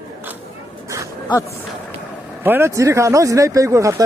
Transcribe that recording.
Hoi na chiri kha, nang zinai pei gual khat.